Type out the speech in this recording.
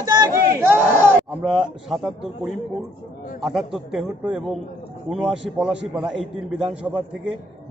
আমরা 77 করিমপুর, 78 তেহট্ট এবং 79 পলাশীপাড়া এই তিন বিধানসভা থেকে।